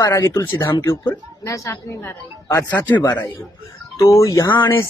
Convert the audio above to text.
बार आ गई तुलसी धाम के ऊपर? मैं सातवीं बार आई। आज सातवीं बार आई हूँ। तो यहाँ आने।